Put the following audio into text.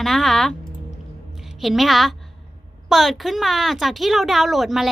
นะคะ เห็นไหมคะ เปิดขึ้นมาจากที่เราดาวน์โหลดมา